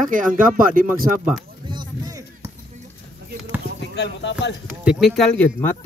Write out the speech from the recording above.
Kay ang gaba di magsaba. Technical gyud.